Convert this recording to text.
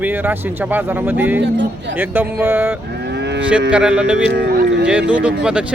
मी राशींच्या बाजारामध्ये एकदम शेतकऱ्यांना नवीन जे दूध उत्पादक.